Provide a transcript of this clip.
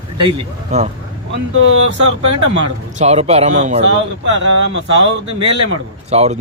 Daily. 1,000 ರೂಪಾಯಿ ಗಂಟ ಮಾಡ್ಬೋದು. 1000 ರೂಪಾಯಿ ಆರಾಮಾಗಿ ಮಾಡ್ಬೋದು. 1000 ರೂಪಾಯಿ ಆರಾಮ, 1000ದ ಮೇಲೆ ಮಾಡ್ಬೋದು. 1000ದ.